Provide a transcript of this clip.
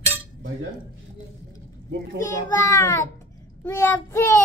भाईजान वो छोड़।